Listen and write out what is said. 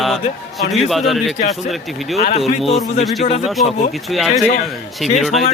সিধুলি বাজারের একটি সুন্দর একটি ভিডিও, তরমুজ, মিষ্টি কুমড়া সকল কিছুই আছে, সেই ভিডিওটাই।